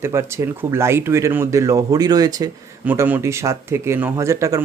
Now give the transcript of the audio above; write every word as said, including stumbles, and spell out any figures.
পাচ্ছেন খুব লাইট ওয়েটের মধ্যে লহরি রয়েছে, মোটামুটি সাত থেকে ন হাজার টাকার।